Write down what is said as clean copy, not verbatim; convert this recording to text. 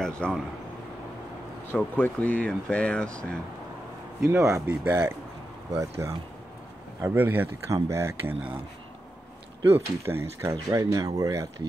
Arizona so quickly and fast, and you know I'll be back, but I really had to come back and do a few things because right now we're at the